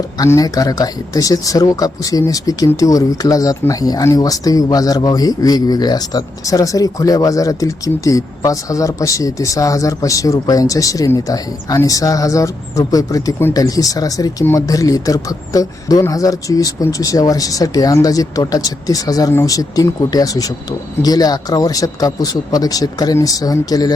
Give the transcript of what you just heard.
अन्यायकारक आहे. तसेच सर्व कापूस MSP किमतीवर विकला जात नाही आणि वास्तविक बाजारभाव हे वेगवेगळे असतात. सरासरी खुल्या बाजारातील किमती 5500 ते 6500 रुपयांच्या श्रेणीत आहे आणि 6000 रुपये प्रति क्विंटल ही सरासरी किंमत धरली तर फक्त 2024-25 या वर्षासाठी अंदाजित तोटा 36,903 कोटी असू शकतो. गेल्या 11 वर्षात कापूस उत्पादक शेतकऱ्यांनी सहन केलेल्या.